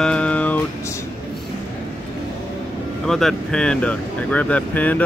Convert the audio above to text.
How about that panda? Can I grab that panda?